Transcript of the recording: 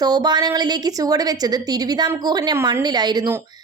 സോപാനങ്ങളിലേക്ക് ചുവടുവെച്ചത് തിരുവിതാംകൂറിന്റെ മണ്ണിലായിരുന്നു.